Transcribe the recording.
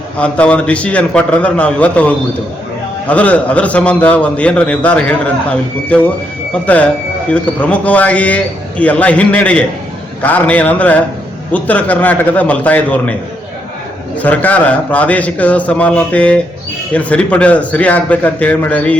ಅಂತ ಒಂದು ಡಿಸಿಷನ್ ಕೊಟ್ರಂದ್ರೆ ನಾವು ಇವತ್ತು ಹೋಗ್ಬಿಡ್ತೇವೆ. ಅದ್ರ ಸಂಬಂಧ ಒಂದು ಏನರ ನಿರ್ಧಾರ ಹೇಳ್ರಿ ಅಂತ ನಾವು ಇಲ್ಲಿ ಕುಂತೇವು. ಮತ್ತು ಇದಕ್ಕೆ ಪ್ರಮುಖವಾಗಿ ಈ ಎಲ್ಲ ಹಿನ್ನಡೆಗೆ ಕಾರಣ ಏನಂದ್ರೆ ಉತ್ತರ ಕರ್ನಾಟಕದ ಮಲ್ತಾಯಿ ಧೋರಣೆ ಇದೆ. ಸರ್ಕಾರ ಪ್ರಾದೇಶಿಕ ಸಮಾನತೆ ಏನು ಸರಿ ಆಗ್ಬೇಕಂತ ಹೇಳಿ ಮಾಡ್ಯಾರಿ.